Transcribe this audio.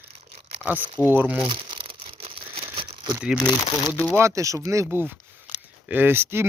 А з корму. Потрібно їх погодувати, щоб в них був стимул.